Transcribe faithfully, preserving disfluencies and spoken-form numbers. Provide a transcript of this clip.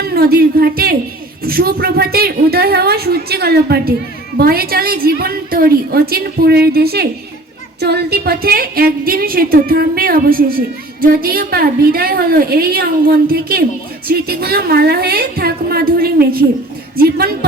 নদীর ঘাটে, সুপ্রভাতের উদয় হওয়া সূর্যে গেল পাটে। বয়ে চলে জীবন তরী অচিনপুরের দেশে, চলতি পথে একদিন সে তো থামবে অবশেষে। যদিও বা বিদায় হলো এই অঙ্গন থেকে, স্মৃতিগুলো মালা হয়ে থাক মাধুরী মেখে। জীবন।